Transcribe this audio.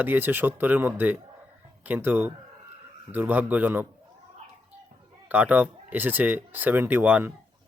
দিয়েছে 70-এর মধ্যে, কিন্তু দুর্ভাগ্যজনক কাট অফ এসেছে 71।